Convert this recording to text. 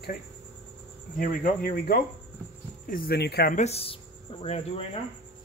Okay, here we go, here we go. This is the new canvas. What we're gonna do right now.